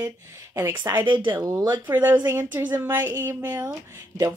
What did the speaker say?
And excited to look for those answers in my email. Don't